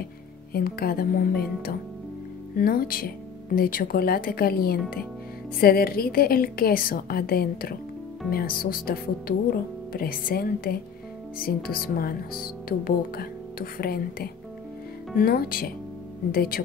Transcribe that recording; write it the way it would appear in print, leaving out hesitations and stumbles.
En cada momento. Noche de chocolate caliente, se derrite el queso adentro. Me asusta futuro, presente, sin tus manos, tu boca, tu frente. Noche de chocolate.